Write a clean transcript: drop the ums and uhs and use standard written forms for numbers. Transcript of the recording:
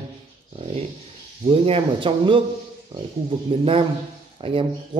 Đấy. Với anh em ở trong nước, đấy, khu vực miền Nam, anh em.